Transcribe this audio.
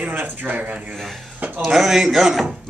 You don't have to try around here, though. I ain't gonna.